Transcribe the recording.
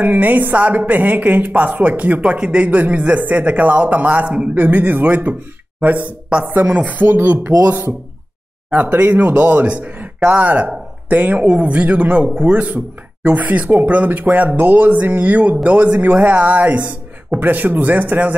Nem sabe o perrengue que a gente passou aqui. Eu tô aqui desde 2017, aquela alta máxima. Em 2018, nós passamos no fundo do poço a 3 mil dólares. Cara, tem o vídeo do meu curso que eu fiz comprando Bitcoin a 12 mil reais. Comprei acho que 200, 300